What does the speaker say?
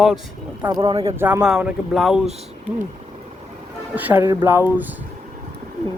তারপর অনেকে জামা, অনেকে ব্লাউজ, শাড়ির ব্লাউজ।